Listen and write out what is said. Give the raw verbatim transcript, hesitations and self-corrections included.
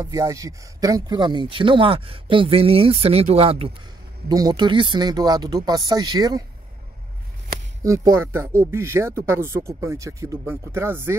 Viagem tranquilamente. Não há conveniência nem do lado do motorista, nem do lado do passageiro. Um porta-objeto para os ocupantes aqui do banco traseiro.